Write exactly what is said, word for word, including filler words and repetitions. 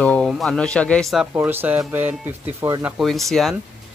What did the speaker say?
So ano siya guys, sa four seven five four na coins yan.